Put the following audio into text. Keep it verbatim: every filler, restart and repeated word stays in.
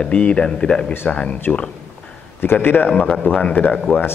Dan tidak bisa hancur. Jika tidak, maka Tuhan tidak kuasa.